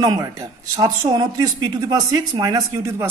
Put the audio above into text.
নম্বর এটা 729 p to the power 6 minus q to the power.